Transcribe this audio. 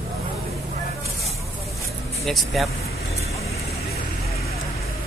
देख सकते हैं आप।